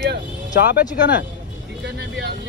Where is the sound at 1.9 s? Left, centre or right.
Right.